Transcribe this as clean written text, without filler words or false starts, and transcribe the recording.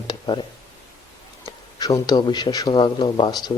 পারে। শুনতে অবিশ্বাস্য লাগলেও বাস্তবে।